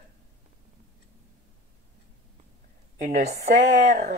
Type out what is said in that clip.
Une